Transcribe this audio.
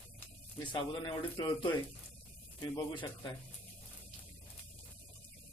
मी साबुदाणे वडे तळतोय, तुम्ही बघू शकताय.